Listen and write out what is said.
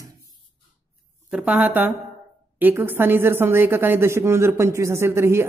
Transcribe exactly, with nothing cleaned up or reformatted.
तर पहा आता एकक स्थानी जर समजा एकक आणि दशक मिळून जर पंचवीस असेल तर ही.